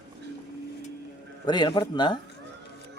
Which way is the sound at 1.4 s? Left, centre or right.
Centre.